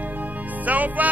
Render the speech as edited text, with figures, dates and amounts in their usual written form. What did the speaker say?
Sɛ wofa.